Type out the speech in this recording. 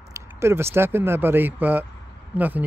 Bit of a step in there, buddy, but nothing.